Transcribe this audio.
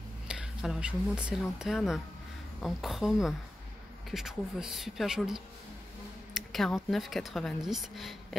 Alors je vous montre ces lanternes en chrome que je trouve super jolies. 49,90.